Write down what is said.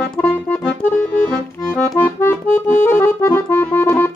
(no speech)